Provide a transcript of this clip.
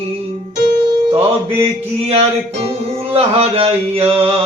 তবে কি আর কুল হারাইয়া।